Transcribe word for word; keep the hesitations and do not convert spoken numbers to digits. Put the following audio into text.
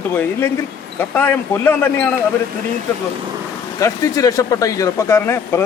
പോയി. ഇല്ലെങ്കിൽ കട്ടായം കൊല്ലാൻ തന്നെയാണ് അവർ തുനിയിട്ടിട്ടുള്ളത്. കഷ്ടിച്ച് രക്ഷപ്പെട്ട ഈ ചെറുപ്പക്കാരനെ.